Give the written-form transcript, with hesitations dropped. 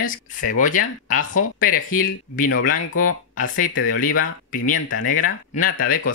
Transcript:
Cebolla, ajo, perejil, vino blanco, aceite de oliva, pimienta negra, nata de